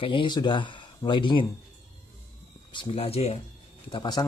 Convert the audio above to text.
Kayaknya ini sudah mulai dingin. Bismillah aja ya. Kita pasang.